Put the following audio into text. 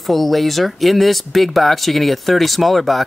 Laser. In this big box, you're going to get 30 smaller boxes.